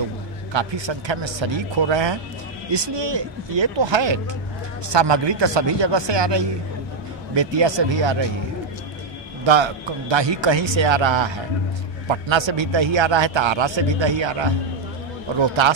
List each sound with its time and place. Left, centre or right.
0.5 s a man's voice: right
9.4 s a man's voice: right